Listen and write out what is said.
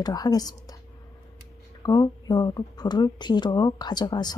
하겠습니다. 그리고 요 루프를 뒤로 가져가서.